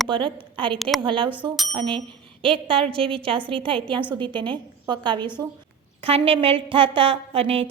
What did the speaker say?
પરત આ રીતે હલાવશું અને એક તાર જેવી ચાસણી થાય ત્યાં સુધી તેને પકાવીશું. ખાંડને મેલ્ટ થતાં અને